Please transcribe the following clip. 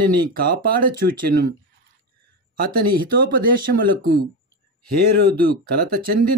కాపాడచూచెను. అతని హితోపదేశములకు హేరోదు కలత చెంది.